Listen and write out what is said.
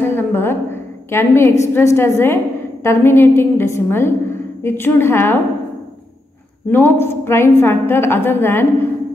Number can be expressed as a terminating decimal. It should have no prime factor other than